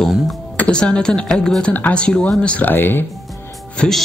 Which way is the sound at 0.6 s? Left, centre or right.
Centre.